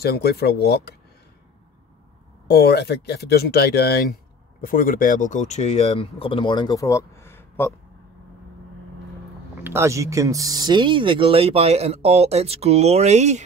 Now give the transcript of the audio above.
So I'm going for a walk. Or if it doesn't die down, before we go to bed, we'll go to wake up in the morning and go for a walk. But as you can see, the Layby in all its glory.